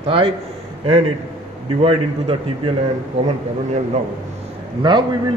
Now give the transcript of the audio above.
Thigh, and it divide into the tibial and common peroneal nerve. Now we will